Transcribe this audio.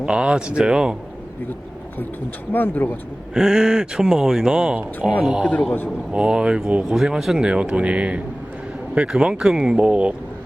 아, 진짜요? 이거 거의 돈 1,000만 원 들어가지고. 1,000만 원이나? 1,000만 원 넘게 들어가지고. 아이고, 고생하셨네요, 돈이. 그만큼 뭐.